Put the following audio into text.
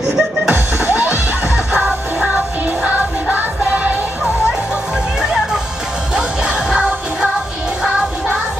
Happy happy happy birthday。かわいそうすぎるやろ。 Happy happy happy birthday。